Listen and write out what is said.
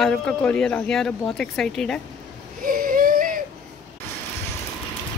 आरव का कोरियर आ गया, आरव बहुत एक्साइटेड है।